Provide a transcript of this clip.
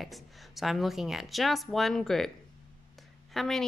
So I'm looking at just one group. How many